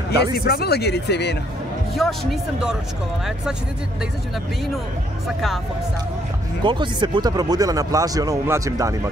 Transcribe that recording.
Jesi probala girice i vino? Još nisam doručkovala. Eto, sad ću da izađem na binu sa kafom samo. Koliko si se puta probudila na plaži ono u mlađim danima?